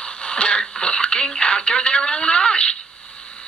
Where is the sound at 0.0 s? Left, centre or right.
Left.